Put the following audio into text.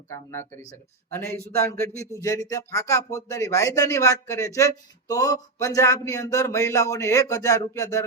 કામ ના કરી શકે. અને ઈસુદાન ગઢવી, તું જે રીતે ફાંકા ફોજદારી વાયદાની વાત કરે છે, તો પંજાબની અંદર મહિલાઓને 1000 રૂપિયા દર.